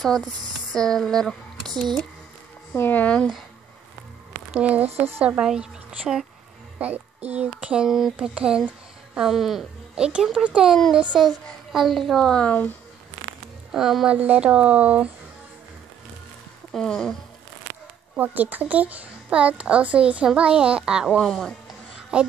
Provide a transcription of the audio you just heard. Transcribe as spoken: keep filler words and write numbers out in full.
So this is a little key, and yeah, this is a Barbie picture that you can pretend, um, you can pretend this is a little, um, um, a little, um, walkie-talkie, but also you can buy it at Walmart. I